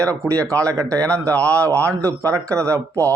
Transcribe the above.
ஏறக்கூடிய காலகட்டம். ஏன்னா இந்த ஆண்டு பிறக்கிறதப்போ.